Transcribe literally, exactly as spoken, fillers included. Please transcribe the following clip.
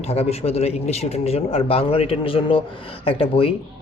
ঢাকা বিশ্ববিদ্যালয়ের ইংলিশ রিটেনের জন্য। আর বাংলা রিটেনের জন্য একটা বই।